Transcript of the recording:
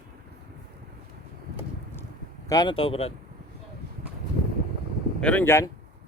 Kano to, Brad? Meron dyan?